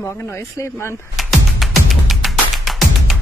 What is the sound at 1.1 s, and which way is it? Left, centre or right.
Music, centre.